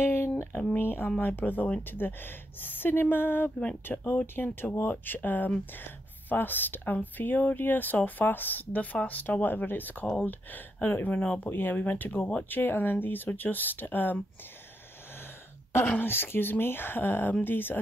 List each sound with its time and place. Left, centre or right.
0.0 s a sound: left
1.2 s speech: left
15.9 s speech: left